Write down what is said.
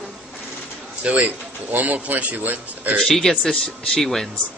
So wait, one more point she wins? If she gets this, she wins.